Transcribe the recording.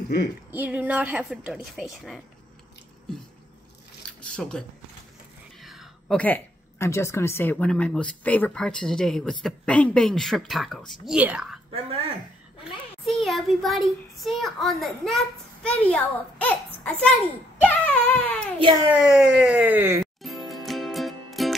You do not have a dirty face, man. So good. Okay, I'm just going to say one of my most favorite parts of the day was the Bang Bang Shrimp Tacos. Yeah! Bang bang. See you, everybody. See you on the next video of It's a Sunny Day! Yay!